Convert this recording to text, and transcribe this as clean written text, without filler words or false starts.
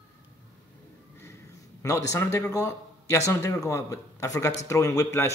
No, did Son of Digger go out? Yeah, Son of Digger go out, but I forgot to throw in Whiplash.